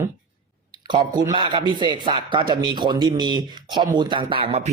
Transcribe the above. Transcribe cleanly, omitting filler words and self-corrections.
ขอบคุณมากครับพี่เสกศักดิ์ก็จะมีคนที่มีข้อมูลต่างๆมา